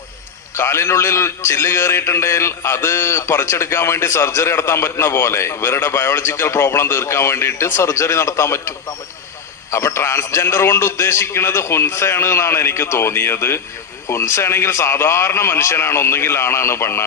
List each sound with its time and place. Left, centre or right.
0.5 s a man's voice: left
9.7 s a man's voice: left